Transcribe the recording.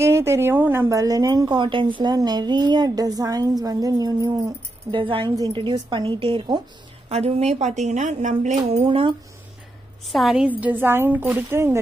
தெரியும், நம்ம லினன் காட்டன்ஸில் நிறைய டிசைன்ஸ் வந்து new new designs introduce பண்ணிகிட்டே இருக்கோம். அதுவுமே பார்த்தீங்கன்னா நம்மளே ஓனாக சாரீஸ் டிசைன் கொடுத்து இந்த